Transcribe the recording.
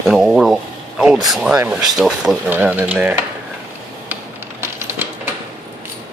And old Slimer still floating around in there.